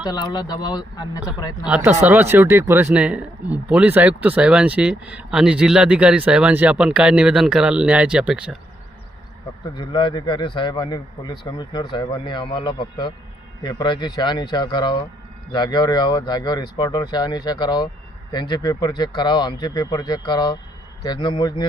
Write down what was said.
लावला, दबाव आणण्याचा प्रयत्न. आता सर्वात शेवटी एक प्रश्न आहे, पोलीस आयुक्त साहेबांशी आणि जिल्हाधिकारी साहेबांशी आपण काय निवेदन कराल, न्यायाची अपेक्षा? फक्त जिल्हाधिकारी साहेब आणि पोलीस कमिशनर साहेबांनी आम्हाला फक्त पेपराची शहानिशा करावं, जागेवर यावं, जागेवर स्पॉटवर शहानिशा करावं, त्यांचे पेपर चेक करावं, आमचे पेपर चेक करावं, त्यांना मोजणी.